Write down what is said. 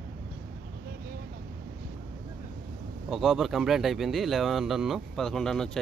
ఒక over complete అయిపోయింది. 11 run, 11 run వచ్చాయి.